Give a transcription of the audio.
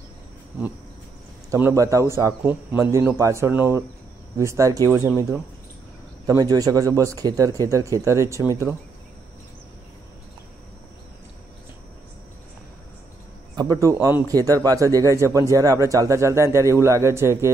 તમને બતાવું આખું મંદિરનો પાછળનો વિસ્તાર કેવો છે મિત્રો. તમે જોઈ શકો છો, બસ ખેતર ખેતર ખેતર જ છે મિત્રો. આપણે આમ ખેતર પાછળ દેખાય છે, પણ જ્યારે આપણે ચાલતા ચાલતા ત્યારે એવું લાગે છે કે.